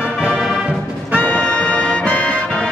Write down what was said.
(no speech)